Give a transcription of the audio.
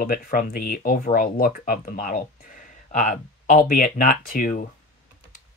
Bit from the overall look of the model, albeit not to